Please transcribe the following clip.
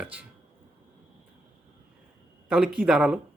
আছে। তাহলে কি দাঁড়ালো?